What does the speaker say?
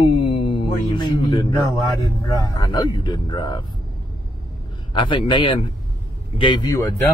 What do you mean you know I didn't drive? I know you didn't drive. I think Nan gave you a dummy.